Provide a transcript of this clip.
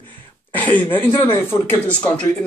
Hey, man, internet and phone came to this country in